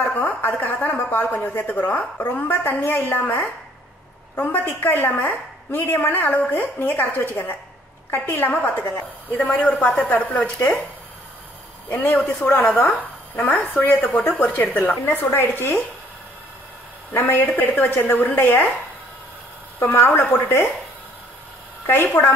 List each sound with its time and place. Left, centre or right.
0.0 s a woman's voice: left
2.4 s a woman's voice: left
11.9 s a woman's voice: left
17.1 s a woman's voice: left
19.8 s a woman's voice: left
21.8 s a woman's voice: left